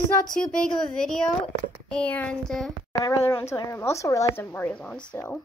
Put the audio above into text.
It's not too big of a video, and my brother went to my room. Also realized that Mario's on still.